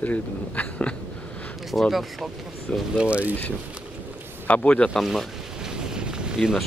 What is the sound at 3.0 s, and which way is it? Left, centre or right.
Speech, right.